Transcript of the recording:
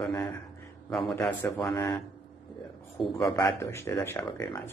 و متاسفانه خوب و بد داشته در شبکه مجازی.